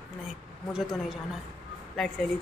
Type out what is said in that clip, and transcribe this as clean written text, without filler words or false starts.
नहीं, मुझे तो नहीं जाना है। लाइट ले लीजिए।